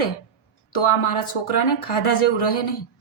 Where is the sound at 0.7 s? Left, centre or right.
Left.